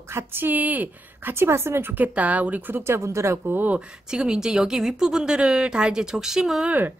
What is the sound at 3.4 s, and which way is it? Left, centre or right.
Speech, right.